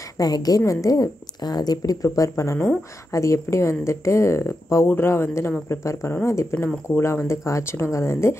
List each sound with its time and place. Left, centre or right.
0.2 s a woman's voice: left